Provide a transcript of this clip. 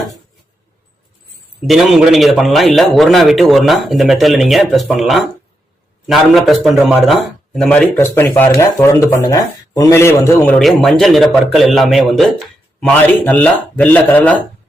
தினமும் கூட நீங்க இதை பண்ணலாம். இல்ல ஒரு நாள் விட்டு ஒரு நாள் இந்த மெத்தட்ல நீங்க ப்ரெஸ் பண்ணலாம். நார்மலா ப்ரெஸ் பண்ற மாதிரி தான். இந்த மாதிரி ப்ரெஸ் பண்ணி பாருங்க, தொடர்ந்து பண்ணுங்க. உண்மையிலேயே வந்து உங்களுடைய மஞ்சள் நிற பற்கள் எல்லாமே வந்து மாறி நல்லா வெள்ளை கலர்ல.